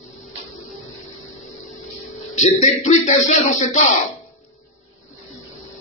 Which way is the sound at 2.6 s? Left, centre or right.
Left.